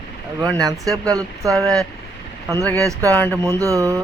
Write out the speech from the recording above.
అదిగోండి, ఎంతసేపు కలుపుతావే, తొందరగా వేసుకోవాలంటే ముందు.